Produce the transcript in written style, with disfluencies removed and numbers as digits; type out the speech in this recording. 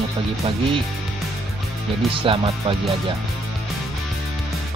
Pagi-pagi, jadi selamat pagi aja.